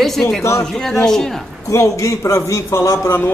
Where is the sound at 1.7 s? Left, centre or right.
Left.